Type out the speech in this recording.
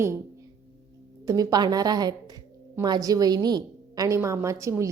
तुम्ही पाहणार आहात माझी वहिनी आणि मामाची मुलगी.